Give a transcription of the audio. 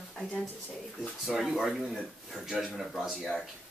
Identity. So are you arguing that her judgment of Brasillach